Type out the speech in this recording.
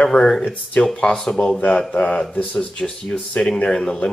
However, it's still possible that this is just you sitting there in the limbo.